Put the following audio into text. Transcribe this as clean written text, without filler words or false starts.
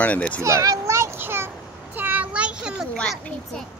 Running that you like. I like him. I like him a cut me.